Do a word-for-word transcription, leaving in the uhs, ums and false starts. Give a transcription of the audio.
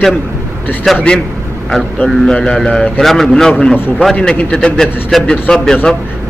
تستخدم الكلام اللي قلناه في المصفوفات، انك انت تقدر تستبدل صف بصف.